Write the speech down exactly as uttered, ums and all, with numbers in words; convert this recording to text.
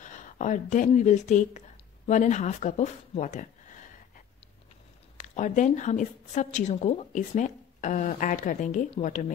और then we will take one and half cup of water और then हम इस सब चीज़ों को इसमें ऐड कर देंगे वाटर में।